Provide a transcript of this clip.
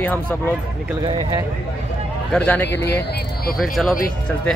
हम सब लोग निकल गए हैं घर जाने के लिए, तो फिर चलो भी चलते हैं।